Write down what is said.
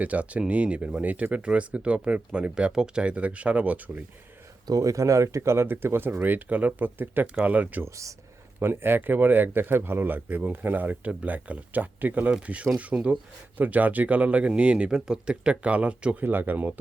চাচ্ছেন নিয়ে নেবেন। মানে এই টাইপের ড্রেস কিন্তু আপনার মানে ব্যাপক চাহিদা থাকে সারা বছরই। তো এখানে আরেকটি কালার দেখতে পাচ্ছেন, রেড কালার। প্রত্যেকটা কালার জোস, মানে একেবারে এক দেখায় ভালো লাগবে। এবং এখানে আরেকটা ব্ল্যাক কালার, চারটি কালার ভীষণ সুন্দর। তো যার যে কালার লাগে নিয়ে নেবেন, প্রত্যেকটা কালার চোখে লাগার মতো।